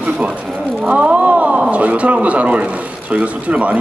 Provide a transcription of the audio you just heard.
것 같은. 저희가 수트랑도 잘 어울리는. 저희가 수트를 많이.